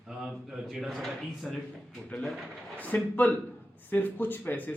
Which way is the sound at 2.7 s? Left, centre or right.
Left.